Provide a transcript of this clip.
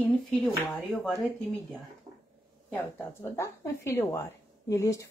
În filioare, eu vă arăt imediat. Ia uitați-vă, da? În filioare. El este